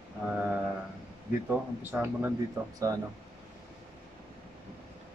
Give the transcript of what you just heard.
Dito, umpisahan mo lang dito sa ano.